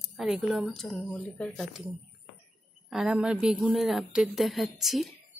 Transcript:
আর এগুলো আমার চন্দ্রমল্লিকার কাটিং। আর আমার বেগুনের আপডেট দেখাচ্ছি।